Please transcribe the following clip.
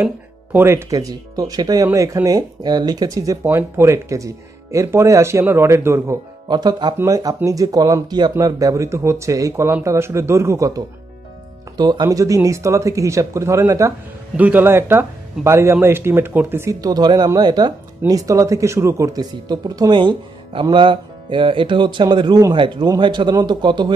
0.48 KG. তো সেটাই আমরা এখানে লিখেছি যে 0.48 কেজি। এরপরে আসি আমরা রডের দৈর্ঘ্য, অর্থাৎ আপনি যে কলামটি আপনার ব্যবহৃত হচ্ছে এই কলামটার আসলে দৈর্ঘ্য কত। তো আমি যদি নিচতলা থেকে হিসাব করি, ধরেন এটা দুইতলা একটা বাড়ির আমরা এস্টিমেট করতেছি, তো ধরেন আমরা এটা নিচতলা থেকে শুরু করতেছি। তো প্রথমেই আমরা এটা হচ্ছে আমাদের room height. Room height সাধারণত কত হয়ে